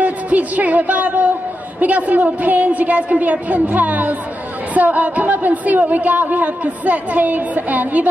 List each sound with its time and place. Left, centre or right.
0.0 s music: right
1.8 s a woman's voice: right